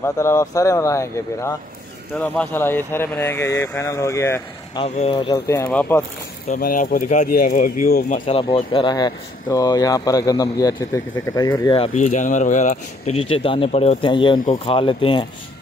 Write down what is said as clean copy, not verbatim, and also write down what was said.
मतलब आप सरे में रहेंगे फिर। हाँ चलो माशाल्लाह ये सरे में रहेंगे, ये फाइनल हो गया है। अब चलते हैं वापस। तो मैंने आपको दिखा दिया है वो व्यू माशाल्लाह बहुत प्यारा है। तो यहाँ पर गंदम की अच्छे तरीके से कटाई हो रही है। अभी ये जानवर वगैरह जो नीचे दाने पड़े होते हैं ये उनको खा लेते हैं।